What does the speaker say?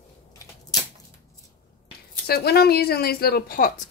So when I'm using these little pots,